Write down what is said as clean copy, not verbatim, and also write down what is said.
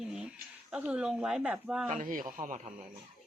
นี้ก็คือลงไว้แบบว่า เจ้าหน้าที่เขาเข้ามาทำอะไรมั้ง